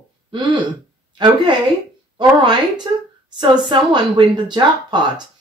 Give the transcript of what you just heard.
Okay, all right. So someone win the jackpot.